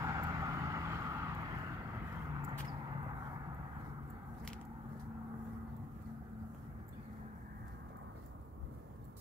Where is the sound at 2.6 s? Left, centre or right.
Centre.